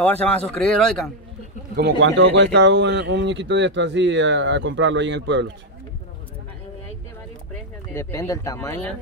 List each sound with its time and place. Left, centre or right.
0.0 s speech: centre
1.8 s a man's voice: right
7.9 s speech: centre